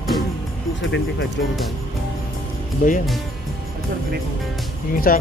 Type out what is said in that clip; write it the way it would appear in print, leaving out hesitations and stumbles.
275 Jordan. Iba yan eh. Sir, green. Yung sa